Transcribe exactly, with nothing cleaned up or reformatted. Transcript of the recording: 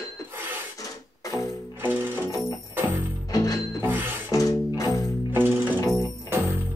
(no speech)